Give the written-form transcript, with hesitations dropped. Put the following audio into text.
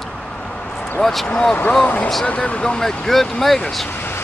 Watched them all grow, and he said they were going to make good tomatoes.